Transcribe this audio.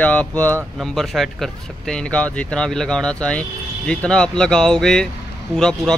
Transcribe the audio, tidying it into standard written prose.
आप number set कर सकते हैं इनका, जितना भी लगाना चाहें, जितना आप लगाओगे पूरा पूरा।